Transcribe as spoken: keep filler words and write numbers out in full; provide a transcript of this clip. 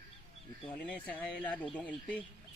Dito halin na sa ila Dodong L P.